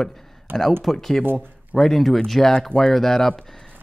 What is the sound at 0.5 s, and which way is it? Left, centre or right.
Speech, right.